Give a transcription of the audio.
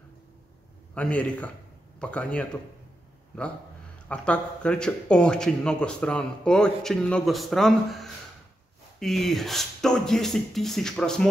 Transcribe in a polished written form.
Америка пока нету, да? А так, короче, очень много стран, очень много стран. И 110 тысяч просмотров.